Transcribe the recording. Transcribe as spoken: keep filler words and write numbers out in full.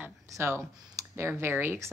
So they're very excited.